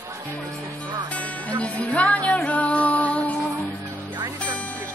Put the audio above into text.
And if you're on your own.